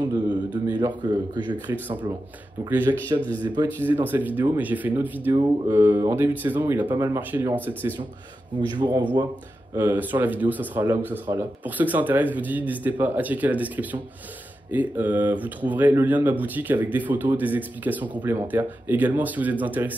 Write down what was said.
De mes leurres que je crée tout simplement. Donc les Jacky Shad, je les ai pas utilisés dans cette vidéo, mais j'ai fait une autre vidéo en début de saison où il a pas mal marché durant cette session. Donc je vous renvoie sur la vidéo, ça sera là ou ça sera là. Pour ceux que ça intéresse, je vous dis, n'hésitez pas à checker la description et vous trouverez le lien de ma boutique avec des photos, des explications complémentaires. Également, si vous êtes intéressé